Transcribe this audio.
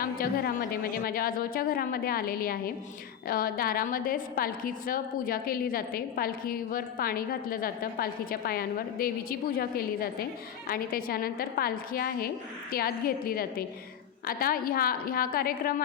आमच्या घरामध्ये म्हणजे माझ्या आजोळच्या घरामध्ये आलेली आहे. दारामध्येच पालखीचं पूजा केली जाते. पालखीवर पाणी घातलं जातं, पालखीच्या पायांवर देवीची पूजा केली जाते आणि त्याच्यानंतर पालखी आहे ती आत घेतली जाते. आता ह्या ह्या कार्यक्रमात.